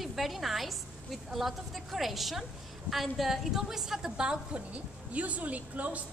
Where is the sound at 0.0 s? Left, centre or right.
Centre.